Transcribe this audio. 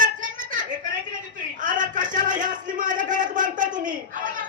जन्मता. हे करायची ना तिथे. अरे कशाला हे असली माझ्या गळ्यात बांधताय तुम्ही? अहो, या.